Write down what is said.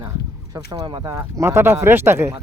না, সবসময় মাথা মাথাটা ফ্রেশ থাকে।